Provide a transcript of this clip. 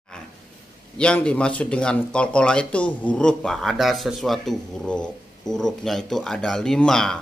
Yang dimaksud dengan qalqalah itu huruf, Pak. Ada sesuatu huruf. Hurufnya itu ada 5.